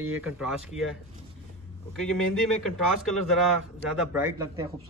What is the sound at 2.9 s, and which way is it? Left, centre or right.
A man's voice, centre.